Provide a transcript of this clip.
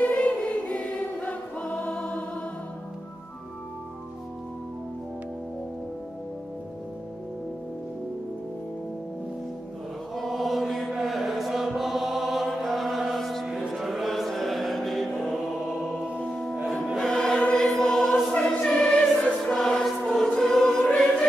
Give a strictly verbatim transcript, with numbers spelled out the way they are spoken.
Singing in the choir. The holy bears a bark as bitter as any bone, and Mary for sweet Jesus Christ, for to redeem.